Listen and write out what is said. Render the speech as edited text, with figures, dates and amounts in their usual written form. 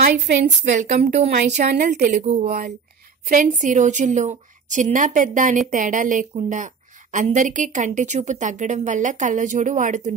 Hi friends, welcome to my channel Telugu wall. Friends, ఈ రోజుల్లో చిన్న పెద్ద అనే తేడా లేకుండా అందరికీ కంటి చూపు తగ్గడం వల్ల కళ్ళజోడు వాడుతున్నారు.